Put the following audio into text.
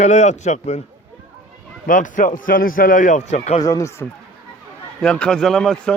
Şeyler yapacak ben. Bak senin şeyler yapacak, kazanırsın. Yani kazanamazsan.